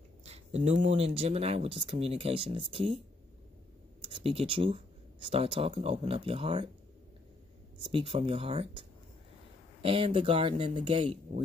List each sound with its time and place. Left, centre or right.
0.2 s a sound: right
0.8 s speech: right
4.1 s speech: right
7.8 s speech: right